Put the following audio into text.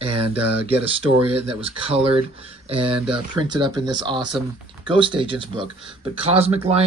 And get a story that was colored and printed up in this awesome Ghost Agents book. But Cosmic Lion.